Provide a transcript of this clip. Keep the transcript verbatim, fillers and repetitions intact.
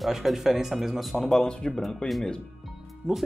Eu acho que a diferença mesmo é só no balanço de branco aí mesmo. No